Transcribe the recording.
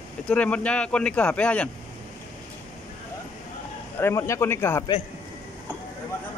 Itu remote-nya connect ke HP aja. Remote-nya connect ke HP.